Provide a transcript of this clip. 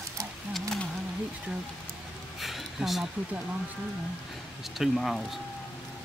I don't have a heat stroke. Time I put that long sleeve on. It's 2 miles.